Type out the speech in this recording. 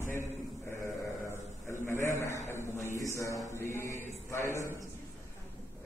من الملامح المميزة لتايلاند.